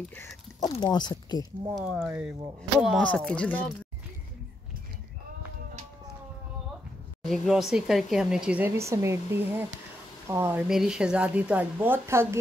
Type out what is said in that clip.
ओ माँ सदके, ओ माँ सदके, जल्दी। ये ग्रॉसरी करके हमने चीज़ें भी समेट दी हैं और मेरी शहज़ादी तो आज बहुत थक गई।